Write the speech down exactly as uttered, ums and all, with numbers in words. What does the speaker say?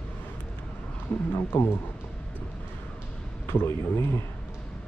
なんかもう、とろいよね。